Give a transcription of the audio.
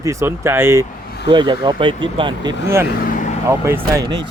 ที่สนใจเพื่ออยากเอาไปติดบ้านติดเฮือน เอาไปใส่ใน